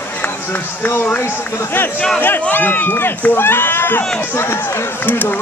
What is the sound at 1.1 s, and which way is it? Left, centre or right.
Speech, left.